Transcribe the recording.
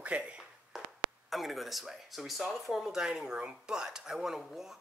Okay, I'm gonna go this way. So we saw the formal dining room, but I wanna walk